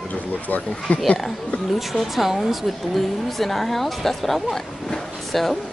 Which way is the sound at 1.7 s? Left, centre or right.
Centre.